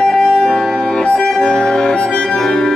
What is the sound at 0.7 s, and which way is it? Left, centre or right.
Music, left.